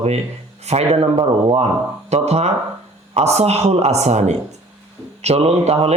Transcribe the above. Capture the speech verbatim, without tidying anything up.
ফায়দা number one তথা আসাহুল আসানিদ। চলুন তাহলে।